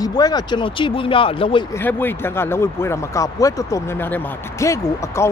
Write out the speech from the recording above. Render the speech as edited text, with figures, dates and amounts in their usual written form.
ဒီပွဲကကျွန်တော်ကြည့်ဘူးသမျှလက်ဝှေ့ heavyweight တန်းကလက်ဝှေ့ပွဲတာမကပွဲတော်တော်များများထဲမှာတကယ့်ကိုအကောင်း။